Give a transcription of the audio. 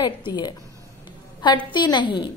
बैठती है, हटती नहीं।